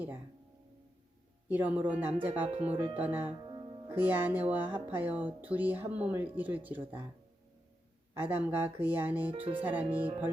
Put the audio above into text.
이러므로 남자가 부모를 떠나 그의 아내와 합하여 둘이 한 몸을 이룰지로다. 아담과 그의 아내 두 사람이.